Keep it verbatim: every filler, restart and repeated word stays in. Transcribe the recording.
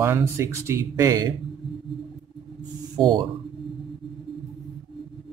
एक सौ साठ पे फोर।